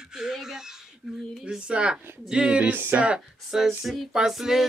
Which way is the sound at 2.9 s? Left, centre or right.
Right.